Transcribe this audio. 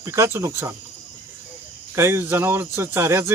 पिकाचं नुकसान, काही जनावरांचं चाऱ्याचं.